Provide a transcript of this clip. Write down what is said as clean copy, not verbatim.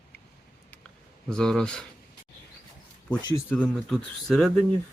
Зараз почистили ми тут всередині.